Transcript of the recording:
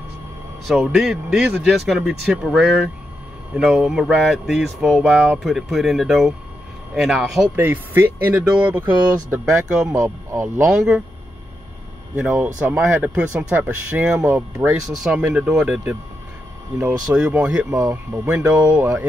So these are just gonna be temporary. You know, I'm gonna ride these for a while, put in the door, and I hope they fit in the door because the back of them are longer. You know, so I might have to put some type of shim or brace or something in the door that, you know, so it won't hit my window or